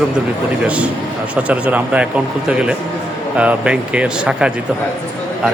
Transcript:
পরিবেশ। সচরাচর আমরা অ্যাকাউন্ট খুলতে গেলে ব্যাংকের শাখা যেতে হয়, আর।